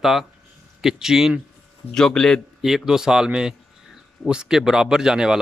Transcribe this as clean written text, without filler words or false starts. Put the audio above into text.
कि चीन जो अगले 1-2 साल में उसके बराबर जाने वाला।